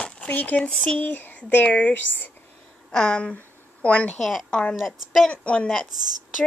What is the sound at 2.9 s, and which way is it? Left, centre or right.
Speech, centre.